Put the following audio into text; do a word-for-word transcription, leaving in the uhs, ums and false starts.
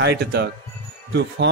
Height तक। To form.